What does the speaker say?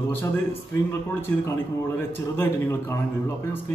പക്ഷേ അത് screen record ചെയ്ത് കാണിക്കുമ്പോൾ വളരെ ചെറുതായിട്ട് നിങ്ങൾ കാണാൻ കഴിയുള്ളൂ. അപ്പോൾ ഞാൻ സ്ക്രീൻ